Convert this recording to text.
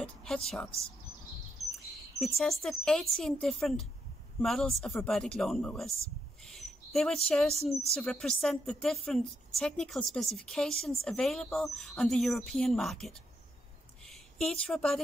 Hedgehogs. We tested 18 different models of robotic lawnmowers. They were chosen to represent the different technical specifications available on the European market. Each robotic